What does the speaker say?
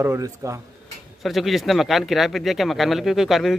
और इसका। सर, चूंकि जिसने मकान किराए पे दिया, क्या मकान मालिक पे कोई कार्रवाई हुई?